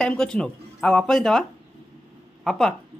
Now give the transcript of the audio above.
టైంకి వచ్చినావు. ఆ అప్ప తింటావా? అప్ప.